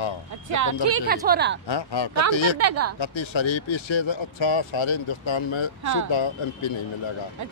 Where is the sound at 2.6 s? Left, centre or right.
Right.